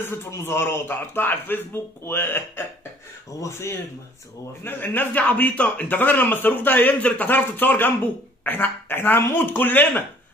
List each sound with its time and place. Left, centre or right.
0.0 s a man's voice: left